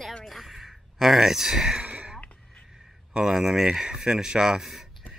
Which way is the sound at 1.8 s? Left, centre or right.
Right.